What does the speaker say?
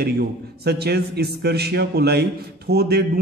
Such as Escherichia coli, though they do